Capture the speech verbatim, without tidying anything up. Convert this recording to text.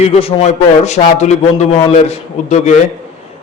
দীর্ঘ সময় পর শাহতলী বন্ধু মহলের উদ্যোগে।